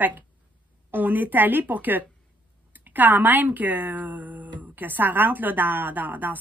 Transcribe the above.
Fait qu'on est allé pour que quand même que ça rentre là, dans